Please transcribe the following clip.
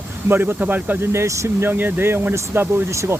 머리부터 발까지 내 심령에 내 영혼에 쏟아부어 주시고.